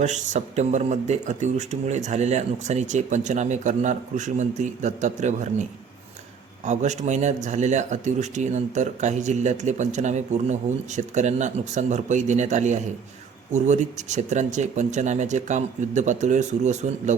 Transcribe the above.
ऑगस्ट-सप्टेंबरमध्ये अतिवृष्टीमुळे झालेल्या नुकसानीचे पंचनामे करणार कृषिमंत्री दत्तात्रय भरणे. ऑगस्ट महिन्यात झालेल्या अतिवृष्टीनंतर काही जिल्ह्यातले पंचनामे पूर्ण होऊन शेतकऱ्यांना नुकसान भरपाई देण्यात आली आहे. उर्वरित क्षेत्रांचे पंचनाम्याचे काम युद्धपातळीवर सुरू असून.